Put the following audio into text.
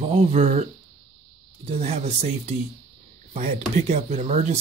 Revolver, it doesn't have a safety. If I had to pick up an emergency.